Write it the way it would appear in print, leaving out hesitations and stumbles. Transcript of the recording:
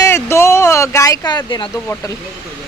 दो गाय का देना, दो बॉटल.